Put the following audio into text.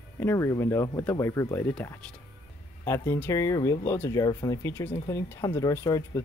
and a rear window with a wiper blade attached. At the interior, we have loads of driver-friendly features, including tons of door storage with